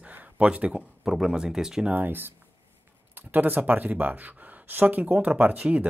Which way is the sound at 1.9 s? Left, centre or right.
Right.